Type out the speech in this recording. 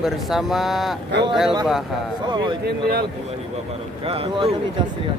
Bersama El Bahar. Assalamualaikum warahmatullahi wabarakatuh.